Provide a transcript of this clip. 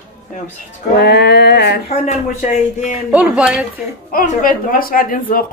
بصحتكم. سمحوا لنا المشاهدين. والبيض باش غادي نزوق.